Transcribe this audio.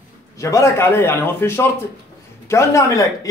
جبرك عليه، يعني هون في شرط. كأن نعمل لك.